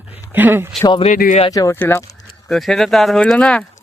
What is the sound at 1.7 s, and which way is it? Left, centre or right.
Speech, left.